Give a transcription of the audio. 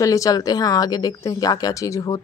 चलिए चलते हैं आगे, देखते हैं क्या क्या चीज़ हो।